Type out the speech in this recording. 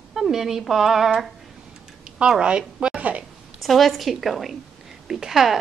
A mini bar. All right, okay, so let's keep going because